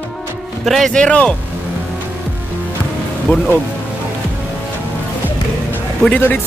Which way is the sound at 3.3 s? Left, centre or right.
Left.